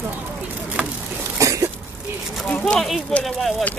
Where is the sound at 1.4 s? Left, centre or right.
Right.